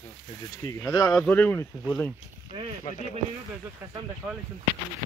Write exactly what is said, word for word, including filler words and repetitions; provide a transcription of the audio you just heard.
ایډیټ کېږي. دا هغه ځولۍ ونیسي، ځولۍ. په دې باندې نو زه قسم د کولی شم.